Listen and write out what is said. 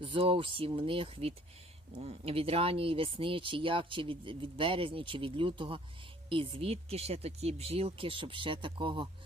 Зовсім в них від ранньої весни, чи як, чи від березня, чи від лютого. І звідки ще то ті бджілки, щоб ще такого.